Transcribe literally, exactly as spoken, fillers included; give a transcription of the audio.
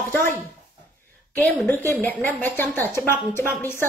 ចុយគេមនុស្សគេម្នាក់ម្នាក់មិនបាច់ចាំតែច្បាប់ច្បាប់នេះ។